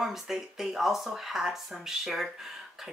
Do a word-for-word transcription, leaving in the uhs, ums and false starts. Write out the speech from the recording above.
They, they also had some shared kind